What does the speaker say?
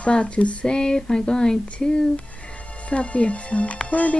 About to save, I'm going to stop the episode recording.